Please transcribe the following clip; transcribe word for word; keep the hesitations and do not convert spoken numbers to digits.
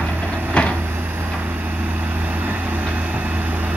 (no speech)